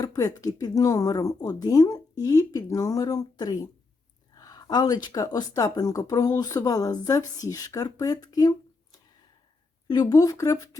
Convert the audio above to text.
Шкарпетки під номером 1 і під номером 3. Алечка Остапенко проголосувала за всі шкарпетки. Любов